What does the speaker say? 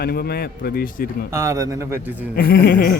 അനുപമയെ പ്രതീക്ഷിച്ചിരുന്നു. ആ, അതെ, നിന്നെ പറ്റിച്ചു.